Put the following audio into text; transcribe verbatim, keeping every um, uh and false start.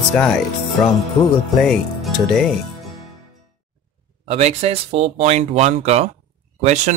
Guide from Google Play today. अब exercise four point one का question.